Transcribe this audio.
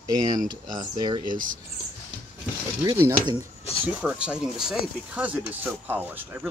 And there is really nothing super exciting to say because it is so polished. I really